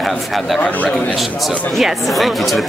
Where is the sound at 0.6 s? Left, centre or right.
Left.